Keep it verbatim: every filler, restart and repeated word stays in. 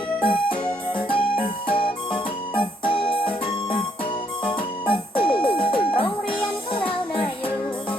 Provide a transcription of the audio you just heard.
โรงเรียนของเราน่าอยู่